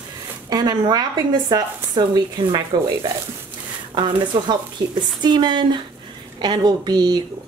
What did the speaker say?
And I'm wrapping this up so we can microwave it. This will help keep the steam in and will be